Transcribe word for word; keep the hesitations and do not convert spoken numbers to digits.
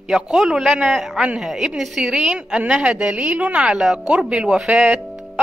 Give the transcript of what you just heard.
يقول لنا عنها ابن سيرين أنها دليل على قرب الوفاة.